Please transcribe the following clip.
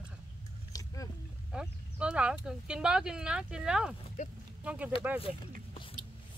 ค่ะ เอ้าเราถามกินบ้ากินนะกินแล้ว ต้องกินเผ็ดไปเลย